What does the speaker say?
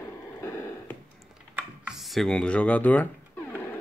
Segundo jogador.